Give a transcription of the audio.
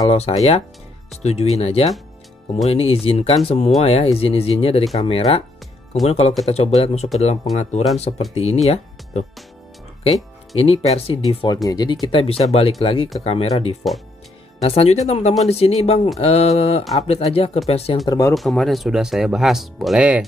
Kalau saya setujuin aja. Kemudian ini izinkan semua ya, izin-izinnya dari kamera. Kemudian kalau kita coba lihat masuk ke dalam pengaturan seperti ini ya. Tuh. Oke, ini versi defaultnya. Jadi kita bisa balik lagi ke kamera default. Nah, selanjutnya teman-teman di sini Bang, update aja ke versi yang terbaru kemarin sudah saya bahas. Boleh.